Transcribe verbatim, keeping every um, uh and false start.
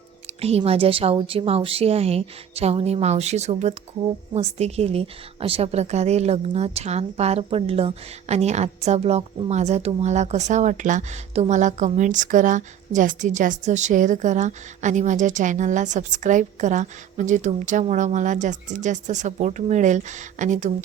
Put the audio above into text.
ही माझ्या शाहूची मावशी आहे. शाहूने मावशीसोबत खूप मस्ती केली. अशा प्रकारे लग्न छान पार पडलं. आणि आजचा ब्लॉग माझा तुम्हाला कसा वाटला, तुम्हाला कमेंट्स करा, जास्तीत जास्त शेअर करा आणि माझ्या चॅनलला सबस्क्राईब करा, म्हणजे तुमच्यामुळं मला जास्तीत जास्त सपोर्ट मिळेल आणि तुमच्या.